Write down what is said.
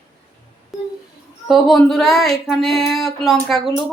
তো বন্ধুরা, এখানে লঙ্কাগুলো।